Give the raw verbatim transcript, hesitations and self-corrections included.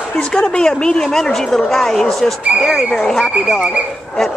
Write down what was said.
He's gonna be a medium energy little guy. He's just very, very happy dog. And